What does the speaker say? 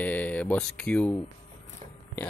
Bosku. Ya.